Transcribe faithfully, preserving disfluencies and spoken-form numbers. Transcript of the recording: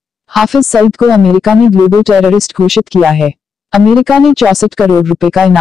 हाफिज सईद को अमेरिका ने global terrorist घोषित किया है। अमेरिका ने चौसठ करोड़ रुपए का इनाम।